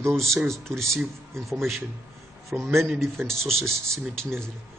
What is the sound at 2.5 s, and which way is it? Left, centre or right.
Speech, centre.